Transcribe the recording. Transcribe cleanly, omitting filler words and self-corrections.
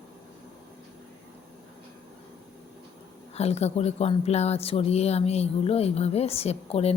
হালকা করে কর্নফ্লাওয়ার ছড়িয়ে আমি এইগুলো এইভাবে শেপ করে।